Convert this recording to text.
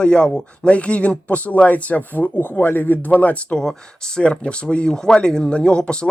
Заяву, на який він посилається в ухвалі від 12 серпня. В своїй ухвалі він на нього посилається.